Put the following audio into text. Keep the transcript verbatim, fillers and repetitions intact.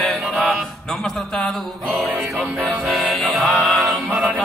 Non m'has trattato bene, non m'has.